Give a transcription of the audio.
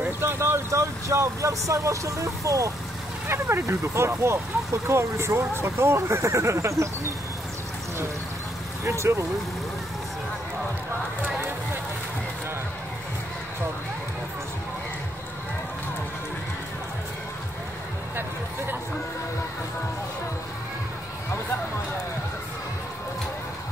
Don't, no, don't jump. You have so much to live for. Everybody do the flop. Like what? I can't insurance. I can't. Into the wind. I was at my.